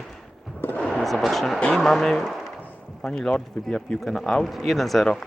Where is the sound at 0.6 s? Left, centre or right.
Left.